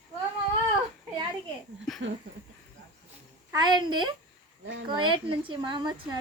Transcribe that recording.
ఓ మావా, యాడికి? హాయ్ అండి, కువైట్ నుంచి మామ వచ్చినాడు.